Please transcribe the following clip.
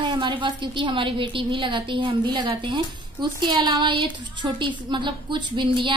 है हमारे पास, क्योंकि हमारी बेटी भी लगाती है, हम भी लगाते हैं। उसके अलावा ये छोटी मतलब कुछ बिंदियां।